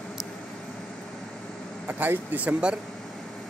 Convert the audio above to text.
28 दिसंबर।